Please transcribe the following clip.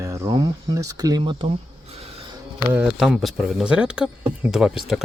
Не з кліматом. Там безпровідна зарядка, два підстаканника.